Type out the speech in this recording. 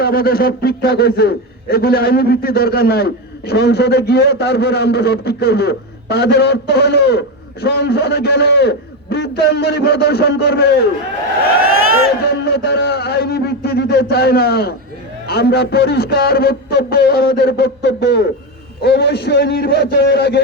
আমাদের সব ঠিকঠাক হয়েছে, এগুলি আইনি ভিত্তি দরকার নাই, সংসদে গিয়ে তারপরে আমরা সব ঠিক করবো। তাদের অর্থ হলো সংসদে গেলে বৃদ্ধাঙ্গুলি প্রদর্শন করবে, এজন্য তারা আইনি ভিত্তি দিতে চায় না। আমরা পরিষ্কার বক্তব্য, আমাদের বক্তব্য অবশ্যই নির্বাচনের আগে।